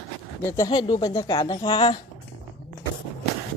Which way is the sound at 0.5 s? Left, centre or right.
Centre.